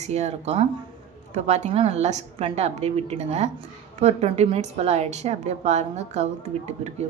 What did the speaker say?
ஈஸியாக இருக்கும். இப்போ பார்த்திங்கன்னா நல்லா சுக் பண்ணிட்டு அப்படியே விட்டுடுங்க. இப்போ ஒரு 20 மினிட்ஸ் போல் ஆகிடுச்சு. அப்படியே பாருங்கள், கவுத்து விட்டு பிறகு.